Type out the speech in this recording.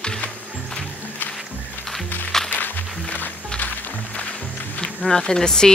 Nothing to see